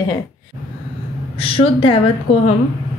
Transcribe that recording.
हैं। शुद्ध धैवत को हम।